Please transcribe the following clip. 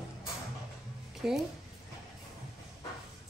Okay.